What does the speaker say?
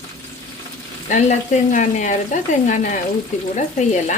நல்ல தேங்காய் எண்ணெயாக இருந்தால் தேங்காய் எண்ணெய் ஊற்றி கூட செய்யலாம்.